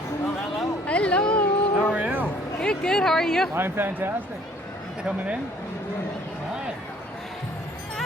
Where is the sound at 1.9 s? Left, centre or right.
Right.